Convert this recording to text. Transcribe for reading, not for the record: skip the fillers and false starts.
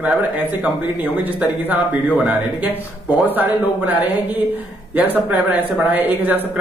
Subscriber ऐसे complete नहीं होंगे जिस तरीके से आप वीडियो बना रहे हैं, ठीक है। बहुत सारे लोग बना रहे हैं कि यार सब्सक्राइबर ऐसे बढ़ाए, 1000 सब्सक्राइबर।